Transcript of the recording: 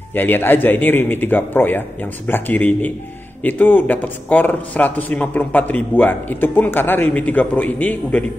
Ya lihat aja, ini Realme 3 Pro ya, yang sebelah kiri ini itu dapat skor 154 ribuan. Itu pun karena Realme 3 Pro ini udah di